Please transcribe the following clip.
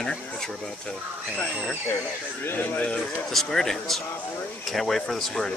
Which we're about to have here, and the square dance. Can't wait for the square dance.